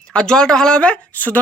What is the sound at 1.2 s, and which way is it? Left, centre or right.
Speech, left.